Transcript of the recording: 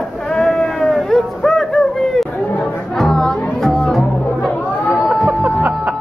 Hey, it's Burger Week!